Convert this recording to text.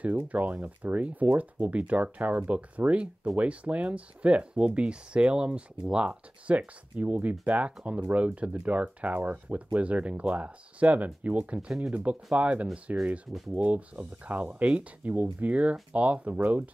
2, Drawing of 3. Fourth will be Dark Tower Book 3, The Wastelands. Fifth will be Salem's Lot. Sixth, you will be back on the road to the Dark Tower with Wizard and Glass. 7, you will continue to Book 5 in the series with Wolves of the Calla. 8, you will veer off the road